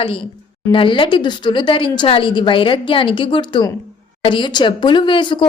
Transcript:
నల్లటి దుస్తులు ధరించాలి. ఇది వైరాగ్యానికి గుర్తు. మరియు చెప్పులు వేసుకో.